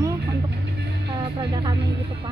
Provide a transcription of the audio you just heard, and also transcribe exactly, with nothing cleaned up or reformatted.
Untuk uh, produk kami gitu, Pak.